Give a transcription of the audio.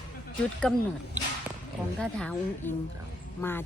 จุดกำเนิด ของคาถาอุ๋งอิ๋ง มา